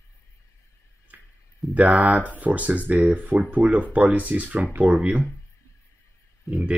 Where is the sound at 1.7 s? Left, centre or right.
Right.